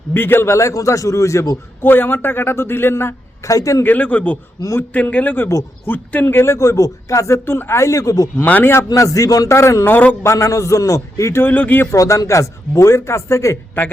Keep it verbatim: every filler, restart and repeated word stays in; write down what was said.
বিকেল বেলায় খোঁজা শুরু হয়ে যাব, কই আমার টাকাটা তো দিলেন না। খাইতেন গেলে কইব, মুততেন গেলে কইব, হুইতেন গেলে কইব, কাজের তুন আইলে কইব। মানে আপনার জীবনটারে নরক বানানোর জন্য এটা হইল গিয়ে প্রধান কাজ, বইয়ের কাছ থেকে টাকা।